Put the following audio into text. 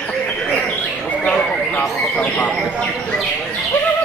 Boss Carlo po, Boss Carlo.